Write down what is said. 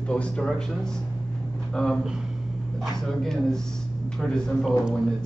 Both directions. So again, it's pretty simple when it's